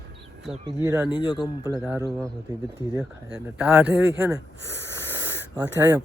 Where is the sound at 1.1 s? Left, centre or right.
Centre.